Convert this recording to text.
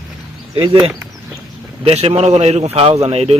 এই যে দেশে মনে করেন এরকম পাওয়া যায় না, এটা।